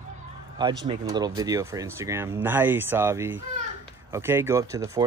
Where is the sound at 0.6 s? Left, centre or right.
Centre.